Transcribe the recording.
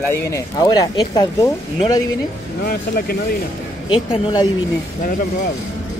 La adiviné. Ahora, estas dos, ¿no la adiviné? No, esa es la que no adivinaste. Esta no la adiviné. Dale otra probada.